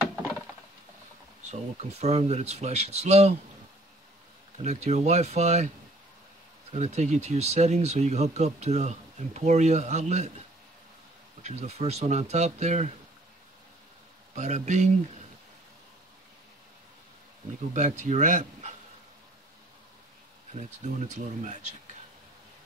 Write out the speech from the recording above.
So we'll confirm that it's flashing slow. Connect to your Wi-Fi. It's going to take you to your settings so you can hook up to the Emporia outlet, which is the first one on top there. Bada bing. And you go back to your app, and it's doing its little magic.